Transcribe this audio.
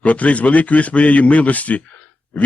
Котрий з великої своєї милості.